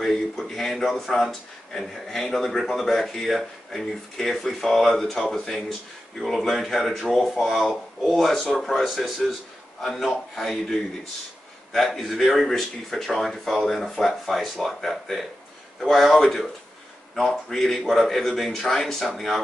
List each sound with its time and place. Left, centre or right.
0.0 s speech: centre